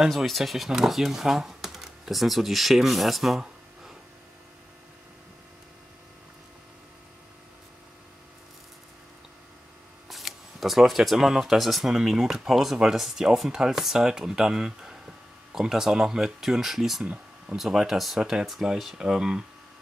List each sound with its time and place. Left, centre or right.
0.1 s speech: centre
10.0 s speech: centre
17.0 s a sound: right
17.6 s speech: centre